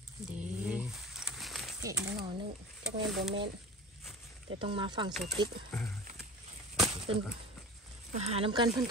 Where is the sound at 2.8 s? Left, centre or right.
Centre.